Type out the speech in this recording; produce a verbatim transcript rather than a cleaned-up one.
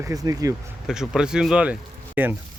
Захисників. Так що працюємо далі.